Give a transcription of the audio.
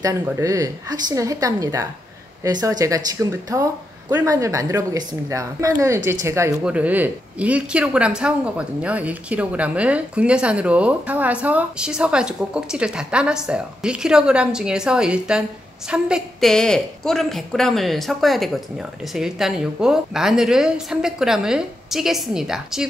있다는 거를 확신을 했답니다. 그래서 제가 지금부터 꿀마늘 만들어 보겠습니다. 꿀마늘 이제 제가 요거를 1kg 사온 거거든요. 1kg을 국내산으로 사와서 씻어가지고 꼭지를 다 따놨어요. 1kg 중에서 일단 300대 꿀은 100g을 섞어야 되거든요. 그래서 일단은 요거 마늘을 300g을 찌겠습니다.